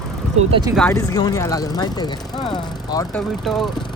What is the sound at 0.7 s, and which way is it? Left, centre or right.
Speech, centre.